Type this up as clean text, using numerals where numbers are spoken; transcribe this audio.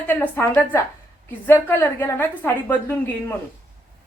त्यांना सांगत जा की जर कलर गेला ना तर साडी बदलून घेईन म्हणून.